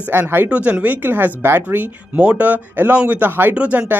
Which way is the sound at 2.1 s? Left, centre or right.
Centre.